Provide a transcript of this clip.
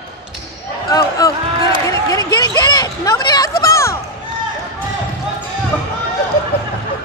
Oh, get it, get it, get it, get it, get it! Nobody has the ball!